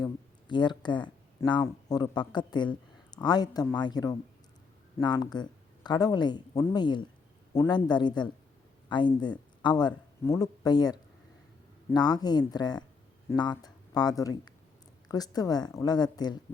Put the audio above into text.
ஏற்க நாம் ஒரு பக்கத்தில் ஆயத்தமாகிறோம். 4. கடவுளை உண்மையில் உணர்ந்தறிதல். 5. அவர் முழு பெயர் நாகேந்திர நாத் பாதுரி. கிறிஸ்தவ உலகத்தில்.